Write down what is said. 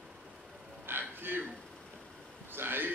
Akeem Saheed.